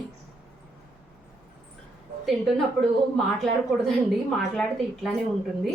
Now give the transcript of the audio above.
తింటున్నప్పుడు మాట్లాడకూడదండి, మాట్లాడితే ఇట్లానే ఉంటుంది.